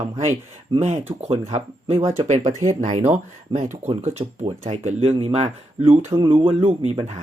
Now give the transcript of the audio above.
ำให้แม่ทุกคนครับ ไม่ว่าจะเป็นประเทศไหนเนาะแม่ทุกคนก็จะปวดใจกับเรื่องนี้มาก รู้ทั้งรู้ว่าลูกมีปัญหา